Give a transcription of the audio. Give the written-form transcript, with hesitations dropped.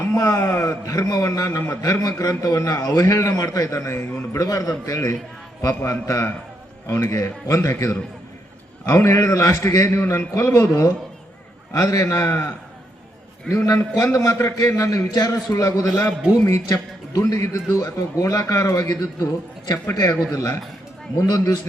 ನಮ್ಮ ಧರ್ಮವನ್ನ, ನಮ್ಮ ಧರ್ಮ ಗ್ರಂಥವನ್ನ ಅವಹೇಳನ ಮಾಡ್ತಾ ಇದ್ದಾನೆ, ಇವನು ಬಿಡಬಾರ್ದು ಅಂತೇಳಿ ಪಾಪ ಅಂತ ಅವನಿಗೆ ಕೊಂದು ಹಾಕಿದರು. ಅವನು ಹೇಳಿದ ಲಾಸ್ಟಿಗೆ, ನೀವು ನನ್ನ ಕೊಲ್ಬೋದು, ಆದರೆ ನೀವು ನನ್ನ ಕೊಂದ ಮಾತ್ರಕ್ಕೆ ನನ್ನ ವಿಚಾರ ಸುಳ್ಳಾಗೋದಿಲ್ಲ, ಭೂಮಿ ದುಂಡಿಗಿದ್ದದ್ದು ಅಥವಾ ಗೋಳಾಕಾರವಾಗಿದ್ದದ್ದು ಚಪ್ಪಟೆ ಆಗೋದಿಲ್ಲ, ಮುಂದೊಂದು ದಿವಸ.